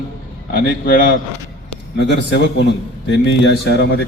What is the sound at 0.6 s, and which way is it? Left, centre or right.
A man's voice, left.